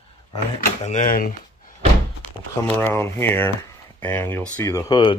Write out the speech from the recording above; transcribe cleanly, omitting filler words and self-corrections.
All right, and then we'll come around here and you'll see the hood.